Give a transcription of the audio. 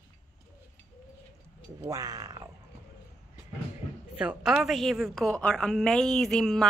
Wow. So over here we've got our amazing